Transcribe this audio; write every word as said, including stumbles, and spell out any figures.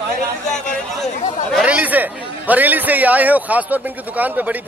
बरेली से। बरेली से ये आए हैं और खासतौर पर इनकी दुकान पे बड़ी।